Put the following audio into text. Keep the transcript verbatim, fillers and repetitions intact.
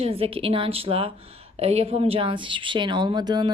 İçinizdeki inançla e, yapamayacağınız hiçbir şeyin olmadığını.